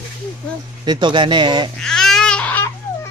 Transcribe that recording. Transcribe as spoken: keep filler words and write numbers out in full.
Dito gani.